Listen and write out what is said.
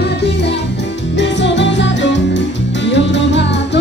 Mattina mi sono alzato e ho trovato.